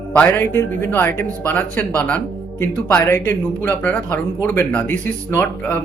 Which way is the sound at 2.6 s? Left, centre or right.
Left.